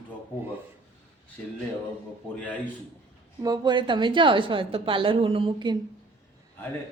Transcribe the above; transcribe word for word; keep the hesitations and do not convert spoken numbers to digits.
ચોખ્ખું હ. છેલ્લે હવે બપોરે આવીશું. બપોરે તમે જાઓ છો આજ તો પાર્લર હોનું મૂકીને. હાલે.